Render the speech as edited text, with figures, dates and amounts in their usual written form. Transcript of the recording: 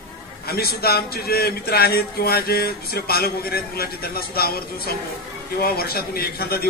आम्ही सुद्धा आमचे जे मित्र आहेत किंवा जे दुसरे पालक वगैरे आहेत मुलांचे, त्यांना सुद्धा आवर्जून सांगू किंवा वर्षातून एखादा दिवस.